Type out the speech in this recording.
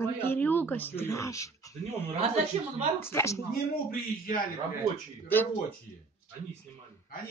Вампирюга страшно. Да не он, А зачем он ворот Страшно. К нему приезжали, блядь. Рабочие. Рабочие. Они снимали. Они.